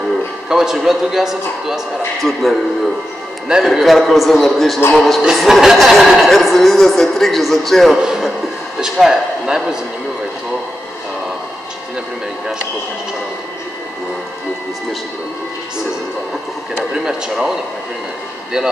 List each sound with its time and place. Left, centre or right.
0.5 s a man's voice: centre
16.9 s a man's voice: centre